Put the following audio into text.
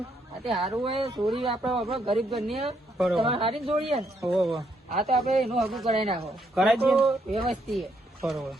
આ તે હારું હોય, સોરી આપણે ગરીબ ઘરની હે. બરોબર. તમારે હારી જોડીએ ને. હોવે હોવે. હા, તો આપણે એનું હગું કરાવી નાખો. કરાવી દઈએ. વ્યવસ્થિત. બરોબર.